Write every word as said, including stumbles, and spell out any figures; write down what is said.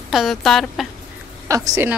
Tarpe. Aksina.